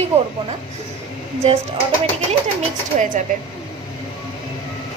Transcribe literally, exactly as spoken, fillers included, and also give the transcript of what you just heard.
করবো না, just automatically এটা মিক্সড হয়ে যাবে।